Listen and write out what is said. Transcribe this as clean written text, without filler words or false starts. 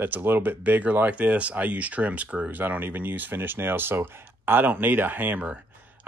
that's a little bit bigger like this, I use trim screws. I don't even use finish nails, so I don't need a hammer.